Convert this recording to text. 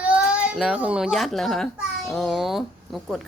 แล้วของหนูยัดเหรอคะโอ้หนูกด